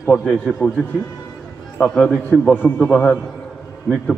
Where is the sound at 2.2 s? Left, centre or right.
Left.